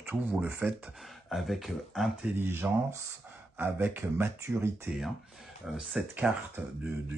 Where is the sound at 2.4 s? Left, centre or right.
Right.